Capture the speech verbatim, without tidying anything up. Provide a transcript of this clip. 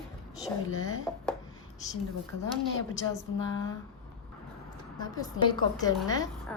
Şöyle. Şimdi bakalım ne yapacağız buna. Ne yapıyorsun helikopterine?